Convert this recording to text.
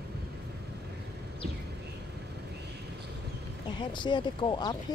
Og han ser, det går op her.